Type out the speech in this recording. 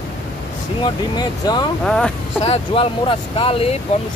Singo di meja. Saya jual murah sekali, bonus.